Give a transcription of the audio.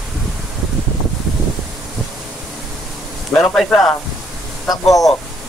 Meron pa isa. Takbo ako.